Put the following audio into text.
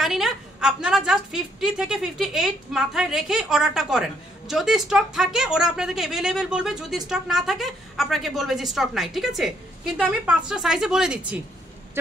জানি না, আপনারা জাস্ট 50 থেকে 58 মাথায় রেখেই অর্ডারটা করেন। যদি স্টক থাকে ওরা আপনাদেরকে অ্যাভেলেবেল বলবে, যদি স্টক না থাকে আপনাকে বলবে যে স্টক নাই, ঠিক আছে? কিন্তু আমি 5টা সাইজে বলে দিচ্ছি।